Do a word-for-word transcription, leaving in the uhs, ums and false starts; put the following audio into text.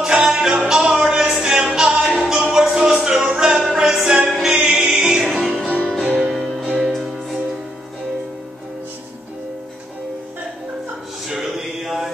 Kind of artist am I? The work's supposed to represent me. Surely I.